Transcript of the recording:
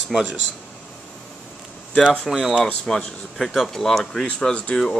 Smudges. Definitely a lot of smudges. It picked up a lot of grease residue.